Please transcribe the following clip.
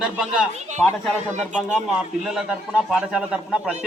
సందర్భంగా, పాఠశాల సందర్భంగా మా పిల్లల తరపున, పాఠశాల తరపున ప్రతి.